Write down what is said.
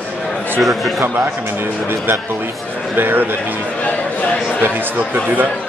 Suter could come back? I mean, that belief there that he still could do that?